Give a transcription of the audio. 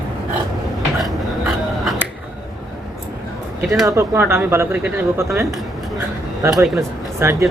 কেটে নেওয়ার পর কোনাটা আমি ভালো করে কেটে নেব প্রথমে, তারপর এখানে সাইড দিয়ে।